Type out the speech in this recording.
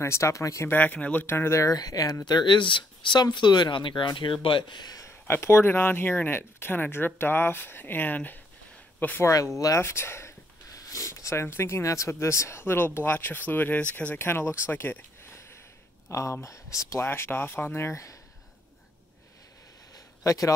I stopped when I came back and I looked under there, and there is some fluid on the ground here, but I poured it on here and it kind of dripped off, and before I left, so I'm thinking that's what this little blotch of fluid is, because it kind of looks like it splashed off on there. That could